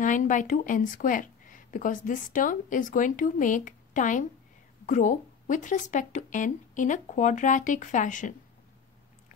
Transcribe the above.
9 by 2 n square, because this term is going to make time grow with respect to n in a quadratic fashion.